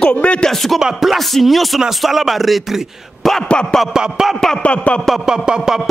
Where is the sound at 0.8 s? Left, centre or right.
Centre.